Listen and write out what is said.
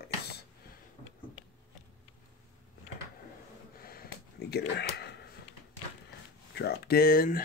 Let me get her dropped in.